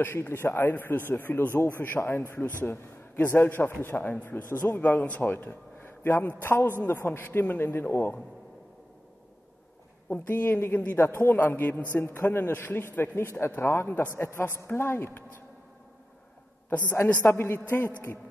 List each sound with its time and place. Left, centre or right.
0.0 s a man's voice: left
10.0 s a man's voice: left
17.3 s a man's voice: left